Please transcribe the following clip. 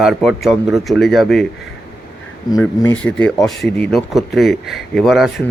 তারপর চন্দ্র চলে যাবে মেষেতে অশ্বিনী নক্ষত্রে। এবার আসুন।